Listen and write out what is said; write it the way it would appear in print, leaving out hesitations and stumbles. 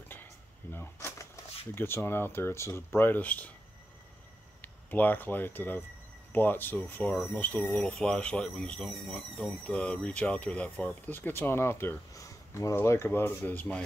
You know, it gets on out there. It's the brightest black light that I've bought so far. Most of the little flashlight ones don't reach out there that far, but this gets on out there. And what I like about it is my